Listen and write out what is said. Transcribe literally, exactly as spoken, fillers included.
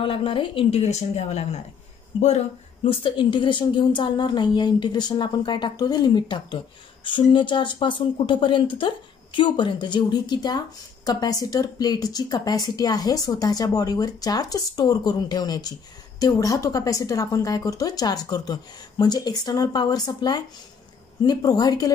लागणार आहे? इंटिग्रेशन घ्यावं लागणार आहे. बरं, नुसतं इंटिग्रेशन घेऊन चालणार नाही. या इंटिग्रेशनला आपण काय टाकतोय? ते लिमिट टाकतोय. शून्य चार्ज पासून कुठंपर्यंत? तर क्यू पर्यंत. जेवढी की त्या कपॅसिटर प्लेटची कपॅसिटी आहे स्वतःच्या बॉडीवर चार्ज स्टोअर करून ठेवण्याची, तेवढा तो कपॅसिटर आपण काय करतोय? चार्ज करतोय. म्हणजे external power supply ने प्रोव्हाइड केलेलं.